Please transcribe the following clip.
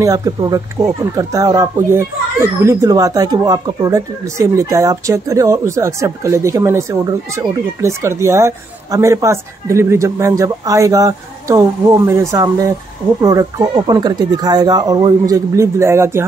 आपके प्रोडक्ट को ओपन करता है और आपको ये एक बिलीव दिलवाता है कि वो आपका प्रोडक्ट सेम लेके आया। आप चेक करें और उसे एक्सेप्ट कर ले। देखिए मैंने इसे ऑर्डर को प्लेस कर दिया है। अब मेरे पास डिलीवरी जब मैन जब आएगा तो वो मेरे सामने वो प्रोडक्ट को ओपन करके दिखाएगा और वो भी मुझे एक बिलीव दिलाएगा कि।